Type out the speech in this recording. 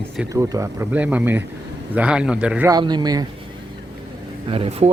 Інституту, а проблемами загальнодержавними, реформами.